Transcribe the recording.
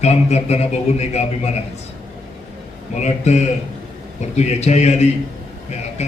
काम करताना बघून एक अभिमान आहेच मला वाटतं. परंतु याच्याही आधी आका.